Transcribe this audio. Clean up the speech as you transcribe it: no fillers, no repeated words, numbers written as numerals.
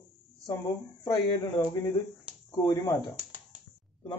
സംഭവം ഫ്രൈ ആയിട്ടുണ്ട്. നമുക്കിനി ഇത് കോരി മാറ്റാം.